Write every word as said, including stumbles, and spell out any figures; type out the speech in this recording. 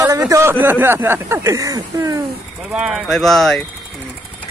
Love you too. Bye bye. Bye bye.